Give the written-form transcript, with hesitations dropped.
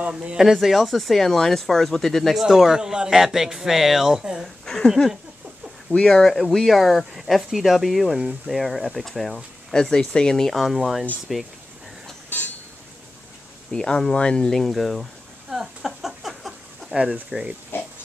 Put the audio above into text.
And as they also say online, as far as what they did next door, epic fail. We are FTW and they are epic fail, as they say in the online speak. The online lingo. That is great.